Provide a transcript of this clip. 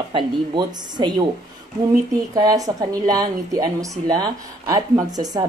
Palibot sa iyo. Ngumiti ka sa kanila, ngitian mo sila at magsasabi.